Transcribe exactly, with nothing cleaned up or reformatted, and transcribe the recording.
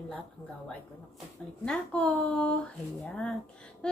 Lahat ang gawain ko. Nakapagpalit na ako. Ayan.